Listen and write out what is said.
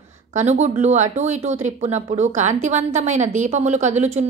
కనుగుడ్లు అటూ ఇటూ త్రిప్పునప్పుడు కాంతివంతమైన దీపములు కదులుచున్న.